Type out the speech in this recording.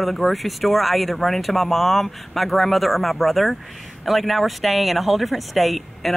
To the grocery store, I either run into my mom, my grandmother, or my brother. And like now we're staying in a whole different state, in